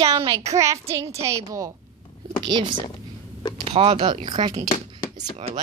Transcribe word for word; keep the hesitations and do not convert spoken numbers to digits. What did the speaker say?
Down my crafting table. Who gives a paw about your crafting table? It's more like.